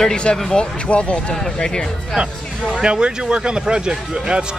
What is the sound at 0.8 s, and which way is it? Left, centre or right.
Speech, left.